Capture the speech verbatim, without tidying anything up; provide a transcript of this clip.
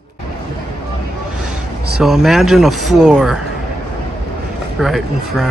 So imagine a floor right in front.